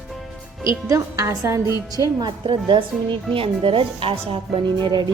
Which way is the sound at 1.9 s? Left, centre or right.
Right.